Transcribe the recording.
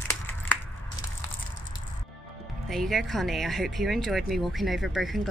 There you go, Connie. I hope you enjoyed me walking over broken glass.